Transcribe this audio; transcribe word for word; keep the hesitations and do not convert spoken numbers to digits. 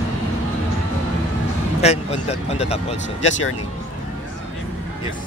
And on the on the top also. Just your name. Yes.